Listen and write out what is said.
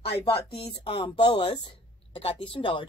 I bought these boas. I got these from Dollar